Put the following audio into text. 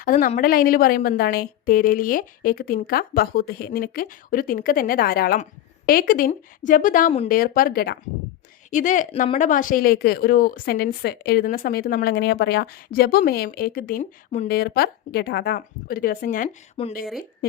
അത് നമ്മുടെ ലൈനിൽ പറയുമ്പോൾ എന്താണ്? തേരേലിയെ ഏക്ക് തിൻക ബഹുത് ഹെ, നിനക്ക് ഒരു തിൻക തന്നെ ധാരാളം. ഏക്ക് ദിൻ ജബ് ദാ മുണ്ടേർ പർ ഗഡ. ഇത് നമ്മുടെ ഭാഷയിലേക്ക് ഒരു സെൻറ്റൻസ് എഴുതുന്ന സമയത്ത് നമ്മൾ എങ്ങനെയാണ് പറയുക? ജബ് മേം ഏക്ക് ദിൻ മുണ്ടേർ പർ ഗഡാദ, ഒരു ദിവസം ഞാൻ മുണ്ടേറിൽ